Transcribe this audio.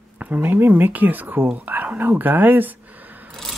Or maybe Mickey is cool. I don't know, guys.